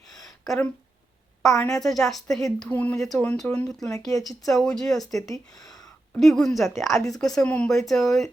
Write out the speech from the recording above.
कारण पाण्याचं जास्त हे धुवून म्हणजे चोळून चोळून धुतलं ना की याची चव जी असते ती निघून जाते. आधीच कसं मुंबईचं.